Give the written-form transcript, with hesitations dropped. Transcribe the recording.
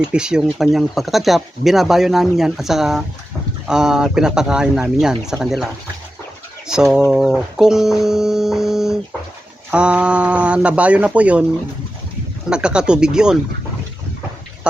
Nipis yung kanyang pagkakachap, binabayo namin yan at saka pinapakain namin yan sa kanila. So, kung nabayo na po yon, nagkakatubig yon.